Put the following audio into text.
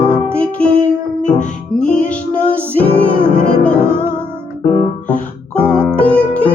Котиків мій ніжно зігріва. Котиків.